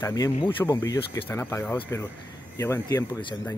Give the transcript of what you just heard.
También muchos bombillos que están apagados, pero llevan tiempo que se han dañado.